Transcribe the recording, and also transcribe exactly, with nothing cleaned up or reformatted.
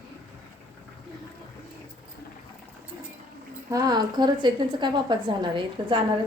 हां, खरंच आहे. त्यांचं काय बापात जाणार आहे, तर जाणार.